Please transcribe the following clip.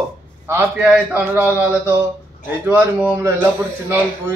ఆప్యాయత అనురాగాలతో ఎదుటివారి మొహంలో ఎల్లప్పుడూ చిన్నవాళ్ళు.